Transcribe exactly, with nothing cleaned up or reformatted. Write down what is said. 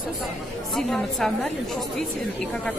Сильно эмоционален, чувствителен и как